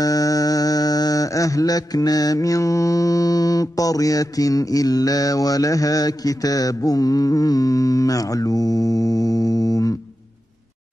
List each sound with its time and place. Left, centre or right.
0.0 s mantra: left